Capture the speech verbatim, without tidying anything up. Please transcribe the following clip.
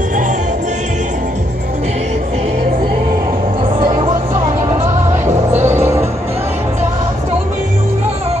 Say what's on your mind. Say it a million times. Tell me you love.